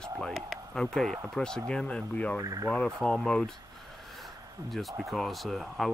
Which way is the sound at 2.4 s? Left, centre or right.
Right.